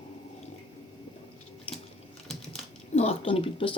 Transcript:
Ну, а хто не підписався,